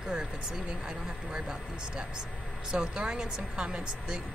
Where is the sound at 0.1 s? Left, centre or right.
Centre.